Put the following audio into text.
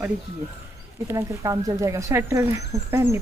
और एक ये, इतना कर काम चल जाएगा। स्वेटर पहननी।